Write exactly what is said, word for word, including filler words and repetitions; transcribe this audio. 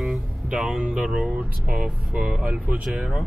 Down the roads of uh, Al Fujairah.